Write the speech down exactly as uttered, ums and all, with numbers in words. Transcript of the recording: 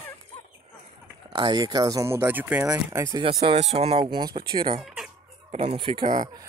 Aí é que elas vão mudar de pena, aí você já seleciona algumas para tirar, para não ficar.